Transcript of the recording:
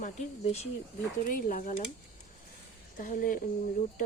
মাটির বেশি ভেতরেই লাগালাম, তাহলে রুটটা।